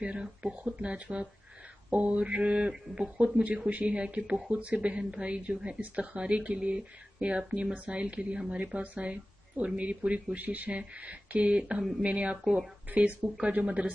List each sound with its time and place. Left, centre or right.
0.0 s speech: right
10.7 s speech: right